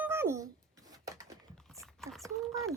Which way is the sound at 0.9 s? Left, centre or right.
Centre.